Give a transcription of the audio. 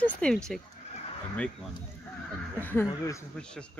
Устимчик? I make money. Ну, дивись, він хоче зараз.